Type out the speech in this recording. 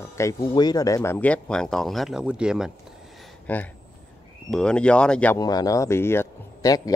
Cây phú quý đó để mà em ghép hoàn toàn hết đó quý anh chị em mình ha. Bữa nó gió nó giông mà nó bị tét.